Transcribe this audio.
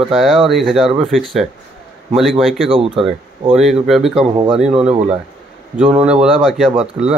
बताया और 1000 रुपये फिक्स है। मलिक भाई के कबूतर है और 1 रुपया भी कम होगा नहीं, उन्होंने बोला है जो उन्होंने बोला है। बाकी आप बात कर लेना।